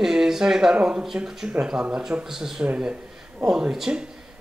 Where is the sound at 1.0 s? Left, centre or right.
Centre.